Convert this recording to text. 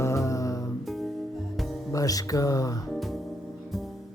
Başka.